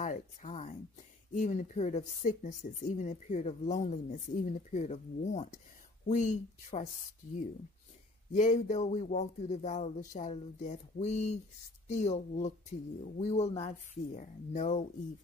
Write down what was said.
Time, even the period of sicknesses, even the period of loneliness, even the period of want. We trust you. Yea, though we walk through the valley of the shadow of death, we still look to you. We will not fear no evil.